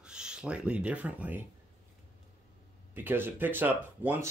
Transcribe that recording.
Slightly differently because it picks up one